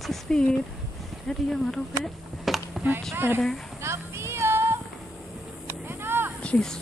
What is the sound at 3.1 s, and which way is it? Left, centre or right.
Speech, right.